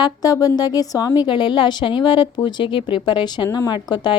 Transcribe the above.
ಆಗ್ತಾ ಬಂದಾಗೆ ಸ್ವಾಮಿಗಳೆಲ್ಲ ಶನಿವಾರದ ಪೂಜೆಗೆ ಪ್ರಿಪರೇಷನ್ನ ಮಾಡ್ಕೋತಾ.